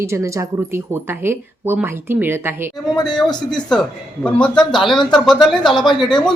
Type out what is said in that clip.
जनजागृती होत आहे व माहिती मिळत आहे. डेमोमध्ये व्यवस्थित दिसतं, पण मतदान झाल्यानंतर बदल नाही झाला पाहिजे. डेमो.